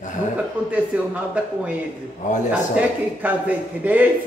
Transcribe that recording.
Nunca aconteceu nada com eles. Olha só. Até que casei três.